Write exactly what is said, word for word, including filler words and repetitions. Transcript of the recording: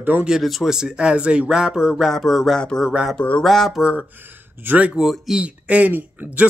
Don't get it twisted. As a rapper, rapper, rapper, rapper, rapper, Drake will eat any, just